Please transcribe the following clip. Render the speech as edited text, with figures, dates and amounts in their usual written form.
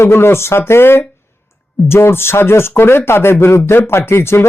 গুলোর সাথে জোট সাজস করে তাদের বিরুদ্ধে পাঠিয়েছিল।